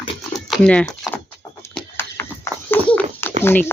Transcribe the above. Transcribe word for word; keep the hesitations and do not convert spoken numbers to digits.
Ne? Ne?